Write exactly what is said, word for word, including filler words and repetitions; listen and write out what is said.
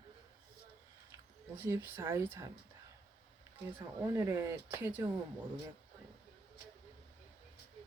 오십사 일 차입니다. 그래서 오늘의 체중은 모르겠고.